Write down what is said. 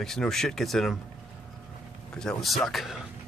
Make sure no shit gets in them, because that would suck.